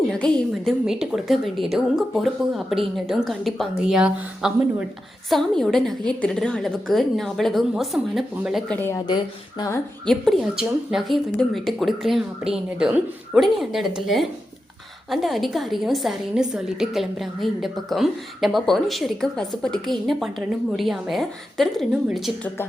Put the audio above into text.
நகையை வந்து மீட்டு கொடுக்க வேண்டியது உங்கள் பொறுப்பு அப்படின்னதும், கண்டிப்பாங்கய்யா, அம்மனோட சாமியோட நகையை திருடுற அளவுக்கு நான் அவ்வளவு மோசமான பொம்பளை கிடையாது, நான் எப்படியாச்சும் நகையை வந்து மீட்டு கொடுக்குறேன் அப்படின்னதும் உடனே அந்த இடத்துல அந்த அதிகாரியும் சரின்னு சொல்லிட்டு கிளம்புறாங்க. இந்த பக்கம் நம்ம புவனேஸ்வரிக்கு பசுபதிக்கு என்ன பண்ணுறேன்னு முடியாமல் திரு திருன்னு முழிச்சிட்டு இருக்காங்க.